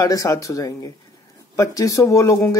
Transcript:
750 जाएंगे, 2500 वो लोगों के।